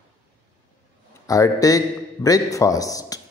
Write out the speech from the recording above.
I take breakfast.